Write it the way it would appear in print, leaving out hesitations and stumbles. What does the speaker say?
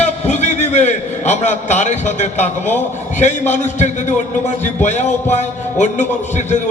বুঝি দিবে, আমরা তার সাথে থাকবো। সেই মানুষটা যদি অন্য মানুষ বয়াও পায়, অন্য মানুষের যদি।